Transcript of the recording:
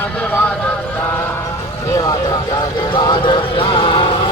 Deva Datta, Deva Datta, Deva Datta.